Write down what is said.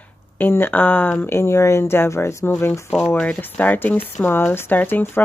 in your endeavors moving forward, starting small, starting from